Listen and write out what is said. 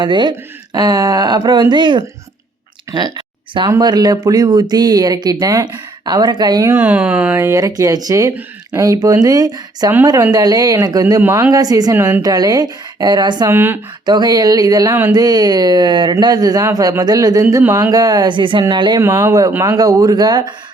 அது. அப்புறம் வந்து சாம்பாரில் புளி ஊற்றி இறக்கிட்டேன். அவரைக்காயும் இறக்கியாச்சு. இப்போ வந்து சம்மர் வந்தாலே எனக்கு வந்து மாங்காய் சீசன் வந்துட்டாலே ரசம், தொகையல் இதெல்லாம் வந்து ரெண்டாவது தான். முதல்ல இது வந்து மாங்காய் சீசன்னாலே மாங்காய் ஊறுகாய்.